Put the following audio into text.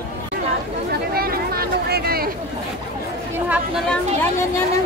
Half na lang. Yan, yan, yan.